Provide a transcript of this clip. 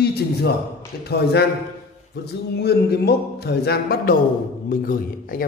Chỉnh sửa cái thời gian vẫn giữ nguyên cái mốc thời gian bắt đầu mình gửi anh em.